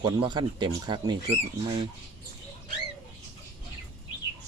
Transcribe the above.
ขนบ่คันเต็มคักนี่ชุดใหม่